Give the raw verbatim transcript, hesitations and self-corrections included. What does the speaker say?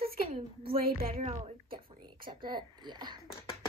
It's getting way better, I'll definitely accept it. Yeah.